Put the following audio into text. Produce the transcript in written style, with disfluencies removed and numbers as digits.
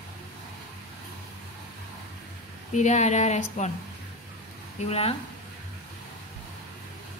Tidak ada respon. Diulang.